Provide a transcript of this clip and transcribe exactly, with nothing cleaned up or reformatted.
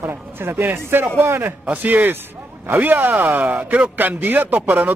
Para César tiene cero, Juan. Así es. Había, creo, candidatos para anotar.